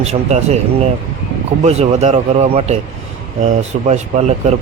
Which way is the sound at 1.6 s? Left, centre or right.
Right.